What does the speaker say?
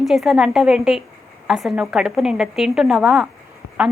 చేశానంటావేంటి? అసలు నువ్వు కడుపు నిండా తింటున్నావా?